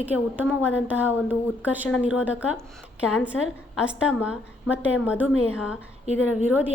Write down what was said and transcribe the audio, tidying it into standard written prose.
ಇದಕ್ಕೆ ಉತ್ತಮವಾದಂತಹ ಒಂದು ಉತ್ಕರ್ಷಣ ನಿರೋಧಕ, ಕ್ಯಾನ್ಸರ್, ಅಸ್ತಮ ಮತ್ತು ಮಧುಮೇಹ ಇದರ ವಿರೋಧಿ.